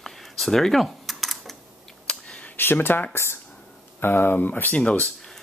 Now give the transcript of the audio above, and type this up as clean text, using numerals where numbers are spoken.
So there you go. Ximetacs. I've seen those.